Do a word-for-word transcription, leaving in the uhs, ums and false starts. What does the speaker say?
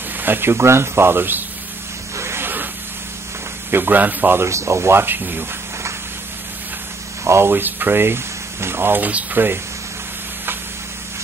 At your grandfathers. Your grandfathers are watching you. Always pray and always pray.